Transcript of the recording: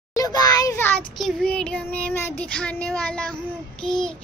Hello guys, आज की video में मैं दिखाने वाला हूँ कि।